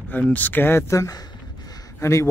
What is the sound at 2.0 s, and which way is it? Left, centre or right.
Speech, left.